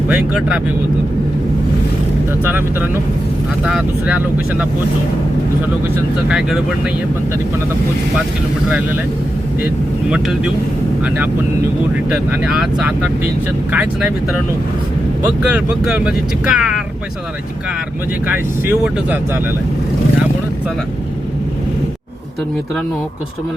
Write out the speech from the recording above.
भयंकर ट्रॅफिक होतं. तर चला मित्रांनो, आता दुसऱ्या लोकेशनला पोहोचू. दुसऱ्या लोकेशनचं काय गडबड नाही आहे, पण तरी पण आता पोहोचू. 5 किलोमीटर राहिलेलं आहे, ते मटेरियल देऊ आणि आपण निघू रिटर्न. आणि आज आता टेन्शन काहीच नाही मित्रांनो. बग्गळ बग्गळ म्हणजे चिकार पैसा झाला, चिकार म्हणजे काय शेवटच आज झालेला आहे. त्यामुळं चला. तर मित्रांनो, कस्टमर.